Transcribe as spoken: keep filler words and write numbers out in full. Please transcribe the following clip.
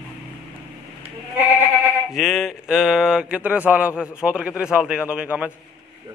ये आ, कितने साल सोतर कितने साल थे तो कम?